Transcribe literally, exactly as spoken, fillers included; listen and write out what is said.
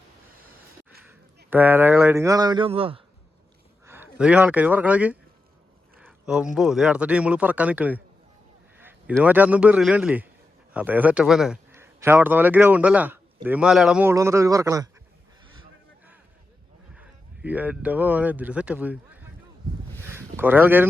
Paragliding കാണാൻ വേണ്ടി വന്നതാ. ഇത് ഈ ആൾക്കാർ പറക്കണൊക്കെ. ഒമ്പോ, ഇതേ അടുത്ത ടീമുകൾ പറക്കാൻ നിക്കണ്. ഇത് മറ്റേ അന്ന് ബെറിൽ കണ്ടില്ലേ, അതേ സെറ്റപ്പ് തന്നെ. പക്ഷെ അവിടുത്തെ പോലെ ഗ്രൗണ്ട് അല്ല, ഇതേ മലയാളം മുകളിൽ വന്നിട്ട് അവർ പറക്കണേ. എന്റെ പോലെ എന്തൊരു സെറ്റപ്പ്. കുറേ ആൾക്കാർ.